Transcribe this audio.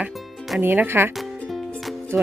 อันนี้นะคะ